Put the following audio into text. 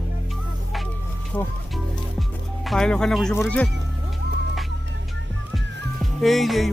ও পায়েল ওখানে বসে পড়েছে। এই যে।